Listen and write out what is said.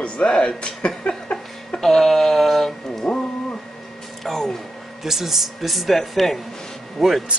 Was that? Oh, this is that thing. Wood.